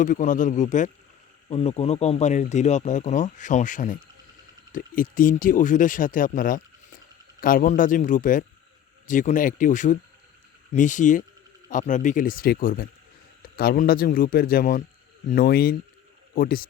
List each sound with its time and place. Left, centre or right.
0.0 s speech: left